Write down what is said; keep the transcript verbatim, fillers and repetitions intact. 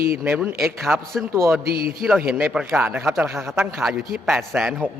ในรุ่น X ครับ ซึ่งตัว D ที่เราเห็นในประกาศนะครับ จะราคาตั้งขายอยู่ที่